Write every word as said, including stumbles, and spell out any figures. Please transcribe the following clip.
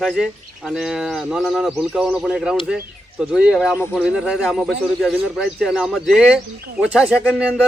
થાય છે અને નાના નાના ભૂલકાઓનો પણ એક રાઉન્ડ છે. તો જોઈએ હવે આમાં કોણ વિનર થાય છે. આમાં બસો રૂપિયા વિનર પ્રાઇઝ છે અને આમાં જે ઓછા સેકન્ડની અંદર.